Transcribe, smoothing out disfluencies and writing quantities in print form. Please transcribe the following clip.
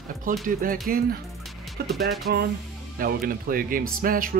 I plugged it back in, put the back on. Now we're gonna play a game of Smash.